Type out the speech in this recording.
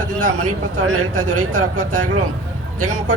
ಮನವಿ ಪತ್ರವನ್ನು ಹೇಳ್ತಾ ಇದ್ದೀವಿ. ರೈತರ ಹಕ್ಕೊತ್ತಾಯಗಳು ಜಂಗಮಕೋಟೆ.